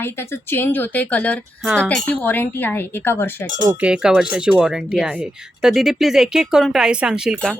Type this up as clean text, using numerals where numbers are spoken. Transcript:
त्याचं चेंज होते कलर, तर त्याची वॉरंटी आहे एका वर्षाची. ओके, एका वर्षाची वॉरंटी आहे. तर दीदी, प्लीज एक एक करून प्राइस सांगशील का?